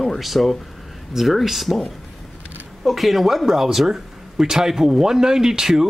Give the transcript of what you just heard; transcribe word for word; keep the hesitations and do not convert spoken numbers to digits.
So it's very small. Okay, in a web browser, we type one ninety-two.